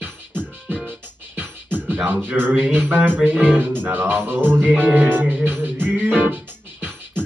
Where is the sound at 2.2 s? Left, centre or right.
Right.